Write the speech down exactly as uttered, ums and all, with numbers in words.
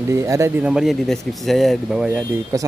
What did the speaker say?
Di, ada di nomornya di deskripsi saya di bawah ya, di nol.